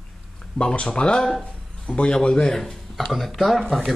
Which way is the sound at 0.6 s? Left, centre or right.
Centre.